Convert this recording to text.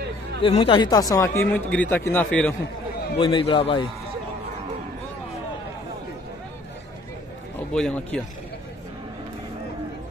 Teve muita agitação aqui, muito grito aqui na feira. Boi meio brabo aí. Olha o boião aqui, ó.